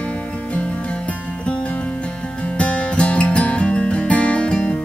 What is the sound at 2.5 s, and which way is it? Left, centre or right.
Music, left.